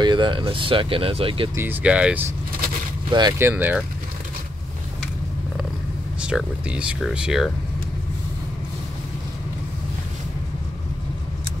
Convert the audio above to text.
You that in a second as I get these guys back in there. Start with these screws here.